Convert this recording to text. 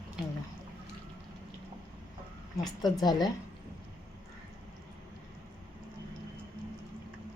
बघा. मस्तच झालं.